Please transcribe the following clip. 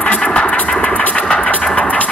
(no speech)